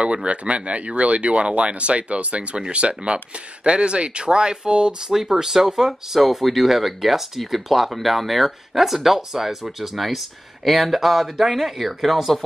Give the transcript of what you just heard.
I wouldn't recommend that. You really do want to line of sight those things when you're setting them up. That is a trifold sleeper sofa, so if we do have a guest, you could plop them down there. That's adult size, which is nice. And the dinette here can also